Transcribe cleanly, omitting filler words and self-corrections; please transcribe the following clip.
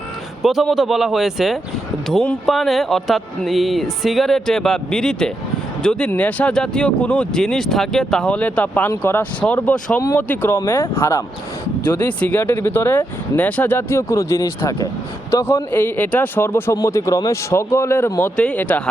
প্রথমত বলা হয়েছে, ধূমপানে অর্থাৎ সিগারেটে বা বিড়িতে যদি নেশা জাতীয় কোনো জিনিস থাকে তাহলে তা পান করা সর্বসম্মতিক্রমে হারাম। যদি সিগারেটের ভিতরে নেশা জাতীয় কোনো জিনিস থাকে তখন এটা সর্বসম্মতিক্রমে সকলের মতেই এটা।